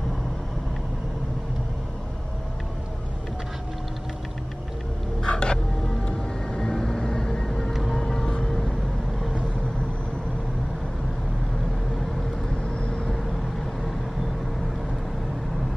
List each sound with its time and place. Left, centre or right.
5.2 s a sound: left
6.0 s vehicle: left
12.6 s vehicle: left